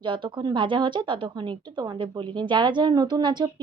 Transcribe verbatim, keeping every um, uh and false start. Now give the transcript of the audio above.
যতক্ষণ ভাজা হচ্ছে ততক্ষণ একটু তোমাদের বলিনি, যারা যারা নতুন আছো।